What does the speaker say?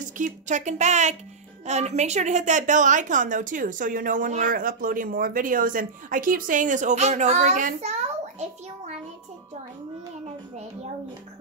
Just keep checking back. And make sure to hit that bell icon, though, too, so you know when we're uploading more videos. And I keep saying this over and over again. Also, if you wanted to join me in a video, you could.